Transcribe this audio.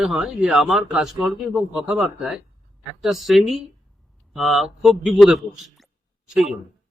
হয় যে আমার কাজকর্মে এবং কথাবার্তায় একটা শ্রেণী খুব বিপদে পড়ছে, সেই জন্য।